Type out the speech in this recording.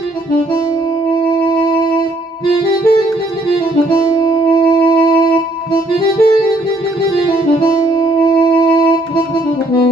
(no speech)